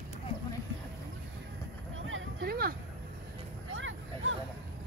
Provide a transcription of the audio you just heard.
Terima.